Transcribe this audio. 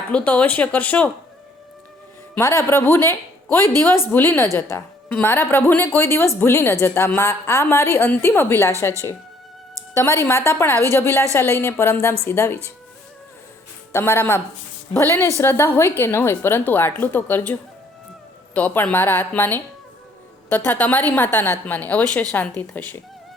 આટલું તો અવશ્ય કરશો. મારા પ્રભુને કોઈ દિવસ ભૂલી ન જતા. મારા પ્રભુને કોઈ દિવસ ભૂલી ન જતા. આ મારી અંતિમ અભિલાષા છે. તમારી માતા પણ આવી જ અભિલાષા લઈને પરમધામ સીધાવી છે. તમારામાં ભલેને શ્રદ્ધા હોય કે ન હોય, પરંતુ આટલું તો કરજો, તો પણ મારા આત્માને તથા તમારી માતાના આત્માને અવશ્ય શાંતિ થશે.